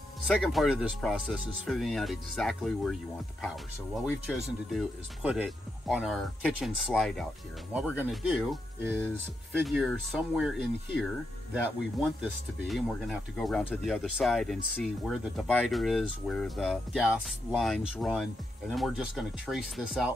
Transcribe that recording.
Second part of this process is figuring out exactly where you want the power. So what we've chosen to do is put it on our kitchen slide out here. And what we're gonna do is figure somewhere in here that we want this to be, and we're gonna have to go around to the other side and see where the divider is, where the gas lines run, and then we're just gonna trace this out.